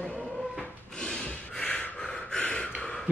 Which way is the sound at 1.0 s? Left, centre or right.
Centre.